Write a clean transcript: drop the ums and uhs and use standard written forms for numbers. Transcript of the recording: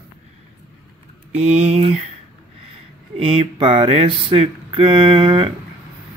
Y parece que...